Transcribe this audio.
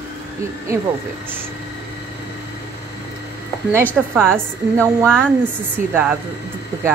E envolvemos. Nesta fase não há necessidade de pegar.